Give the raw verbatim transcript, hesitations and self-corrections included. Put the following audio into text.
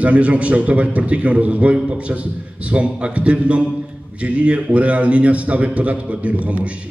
Zamierzam kształtować politykę rozwoju poprzez swą aktywną w dziedzinie urealnienia stawek podatku od nieruchomości.